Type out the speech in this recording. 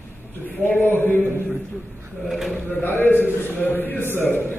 To follow him the diocese where he served.